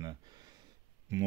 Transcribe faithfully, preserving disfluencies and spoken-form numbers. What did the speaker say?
Un